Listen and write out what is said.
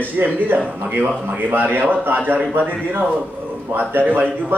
MD දැම්මා. මගේ භාර්යාවත් ආචාර්ය උපාධිය තියෙනවා, ආචාර්ය වෛද්‍ය උපාධිය.